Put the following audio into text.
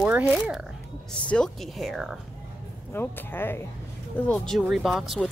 Hair. Silky hair. Okay. A little jewelry box with